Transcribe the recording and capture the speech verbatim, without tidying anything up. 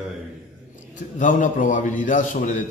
Da una probabilidad sobre.